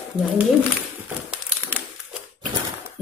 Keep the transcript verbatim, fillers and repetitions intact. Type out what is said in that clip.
Nah, ini.